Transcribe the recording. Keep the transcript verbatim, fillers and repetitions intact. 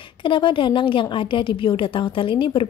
Kenapa Danang yang ada di biodata hotel ini berbeda?